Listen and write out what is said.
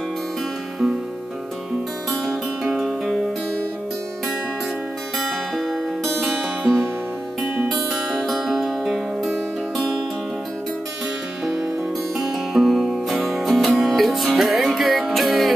It's pancake day.